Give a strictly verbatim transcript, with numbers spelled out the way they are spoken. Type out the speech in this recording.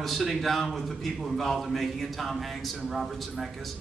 Was sitting down with the people involved in making it, Tom Hanks and Robert Zemeckis.